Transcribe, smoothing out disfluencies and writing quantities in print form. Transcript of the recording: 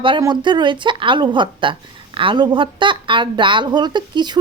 খাবারের মধ্যে রয়েছে আলু ভর্তা। আলু ভর্তা আর ডাল হলে তো কিছু।